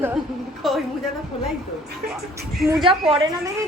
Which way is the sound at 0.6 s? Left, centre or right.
Centre.